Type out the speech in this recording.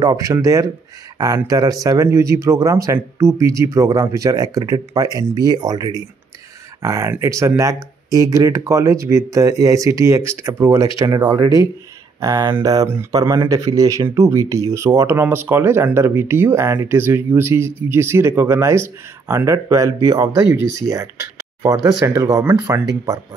Option there, and there are 7 UG programs and 2 PG programs which are accredited by NBA already. And it's a NAAC A grade college with AICTE approval extended already, and permanent affiliation to VTU. So autonomous college under VTU, and it is UGC recognized under 12B of the UGC Act for the central government funding purpose.